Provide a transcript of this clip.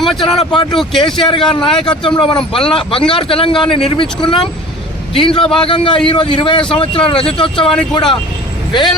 సంవత్సరాల పాటు కేసీఆర్ గారి నాయకత్వంలో మనం బంగారు తెలంగాణ నిర్మించుకున్నాం. దీంట్లో భాగంగా ఈరోజు 25 సంవత్సరాల రజతోత్సవానికి కూడా వేల